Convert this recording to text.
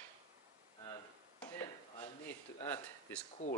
And then I need to add this cool.